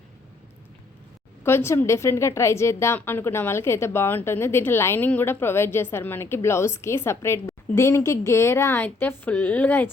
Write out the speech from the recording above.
కొంచెం డిఫరెంట్గా ట్రై చేద్దాం అనుకున్న వాళ్ళకి అయితే బాగుంటుంది. దీంట్లో లైనింగ్ కూడా ప్రొవైడ్ చేస్తారు మనకి బ్లౌజ్కి సపరేట్. దీనికి గేరా అయితే ఫుల్గా.